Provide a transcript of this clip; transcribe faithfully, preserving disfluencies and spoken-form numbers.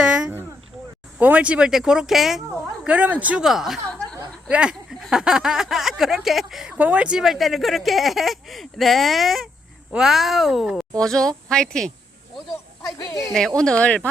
공을 집을 때 그렇게? 그러면 죽어. 그렇게 공을 집을 때는 그렇게. 네. 와우. 오조 화이팅! 오조 화이팅! 네, 오늘.